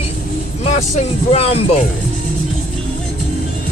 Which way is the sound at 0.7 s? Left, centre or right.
Left.